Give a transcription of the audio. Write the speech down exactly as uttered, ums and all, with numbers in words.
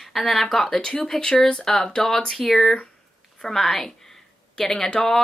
And then I've got the two pictures of dogs here for my getting a dog.